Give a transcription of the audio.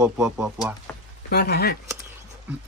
ปัวปัวปัว มาถ่ายให้